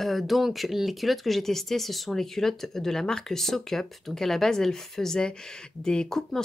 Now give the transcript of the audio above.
Donc les culottes que j'ai testées, ce sont les culottes de la marque Soakup. Donc à la base, elles faisaient des coupes.